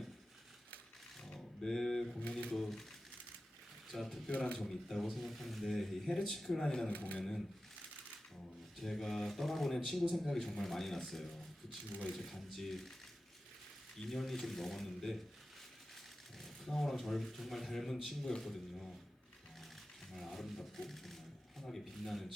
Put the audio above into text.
매 공연이 또 각자 특별한 점이 있다고 생각하는데 이 헤르츠클란이라는 공연은 제가 떠나보낸 친구 생각이 정말 많이 났어요. 그 친구가 이제 간지 2년이 좀 넘었는데 크나호랑 정말 닮은 친구였거든요. 정말 아름답고 정말 환하게 빛나는.